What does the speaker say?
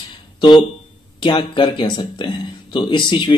तो क्या कर क्या सकते हैं? तो इस सिचुएशन।